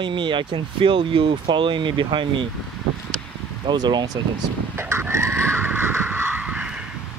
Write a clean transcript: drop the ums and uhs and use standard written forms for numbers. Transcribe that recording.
Me. I can feel you following me behind me. That was the wrong sentence.